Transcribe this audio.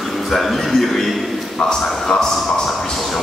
Il nous a libérés par sa grâce et par sa puissance. Et on